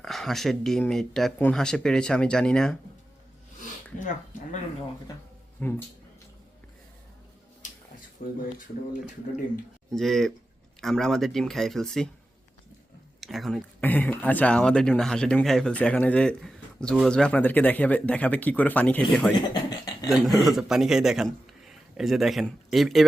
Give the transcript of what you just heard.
হাঁসের ডিম, এটা কোন হাঁসে পেরেছে আমি জানি না। ছোট বলে ছোট ডিম। যে আমরা আমাদের ডিম খাইয়ে ফেলছি এখন। আচ্ছা, আমাদের ডিম না, হাঁসের ডিম খাইয়ে ফেলছি। এখন এই যে জুরোজ ভাই আপনাদেরকে দেখাবে দেখাবে কি করে পানি খাইতে হয়। রোজ পানি খাই দেখান। এই যে দেখেন, এই।